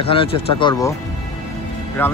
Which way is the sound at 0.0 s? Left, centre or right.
Left.